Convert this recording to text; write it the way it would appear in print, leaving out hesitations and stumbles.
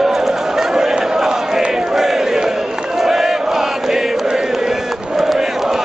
We're fucking brilliant. We're fucking brilliant.